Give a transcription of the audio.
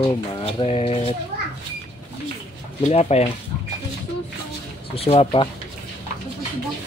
Indomaret. Beli apa yang? Susu. Susu apa? Susu.